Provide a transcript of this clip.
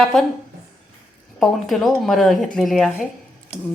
आपण 0.75 किलो मरळ घेतलेली आहे.